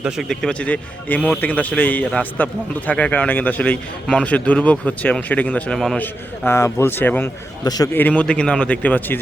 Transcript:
দর্শক দেখতে পাচ্ছি যে এই মুহূর্তে কিন্তু আসলে এই রাস্তা বন্ধ থাকার কারণে কিন্তু আসলে এই মানুষের দুর্ভোগ হচ্ছে এবং সেটা কিন্তু আসলে মানুষ বলছে। এবং দর্শক এরই মধ্যে কিন্তু আমরা দেখতে পাচ্ছি।